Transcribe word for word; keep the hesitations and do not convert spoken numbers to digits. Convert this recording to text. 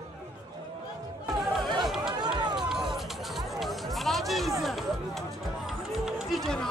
Alhaji is here. D J.